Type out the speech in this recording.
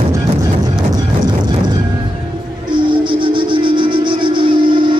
(no speech)